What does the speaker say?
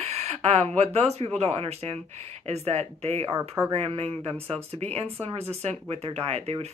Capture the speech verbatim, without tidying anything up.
Um, what those people don't understand is that they are programming themselves to be insulin resistant with their diet. They would